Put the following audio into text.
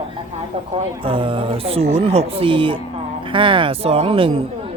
064 521